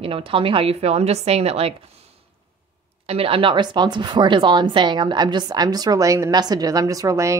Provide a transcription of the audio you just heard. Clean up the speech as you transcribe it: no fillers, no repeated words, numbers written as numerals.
Tell me how you feel. I'm just saying that, like, I mean, I'm not responsible for it is all I'm saying. I'm just relaying the messages. I'm just relaying.